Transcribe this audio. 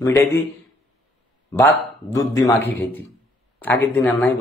মিঠাই দি ভাত দুধ দি মাখি খাইতি। আগের দিন আর নাই।